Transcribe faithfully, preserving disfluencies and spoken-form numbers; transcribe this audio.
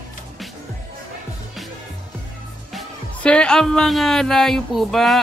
Sir, ang mga layo po ba?